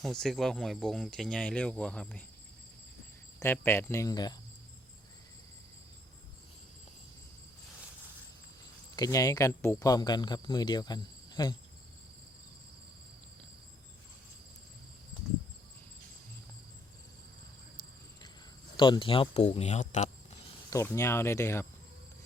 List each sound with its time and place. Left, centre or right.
0.0 s speech: centre
3.4 s speech: centre
9.0 s speech: centre
18.8 s speech: left
20.7 s speech: centre